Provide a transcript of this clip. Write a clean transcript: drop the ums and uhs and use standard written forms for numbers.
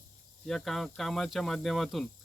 या कामाच्या माध्यमातून.